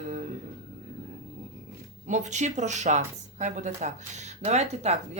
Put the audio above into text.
Мовчи про шанс. Хай буде так. Давайте так.